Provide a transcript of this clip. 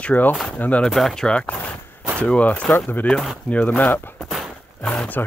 Trail, and then I backtracked to start the video near the map. And so